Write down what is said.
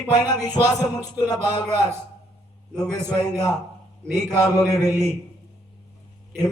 పైన విశ్వాసం ఉంచుతున్న బాలరాజ్, నువ్వే స్వయంగా నీ కారులోనే వెళ్ళి.